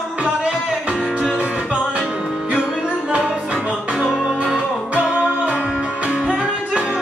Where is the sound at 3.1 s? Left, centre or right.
Right.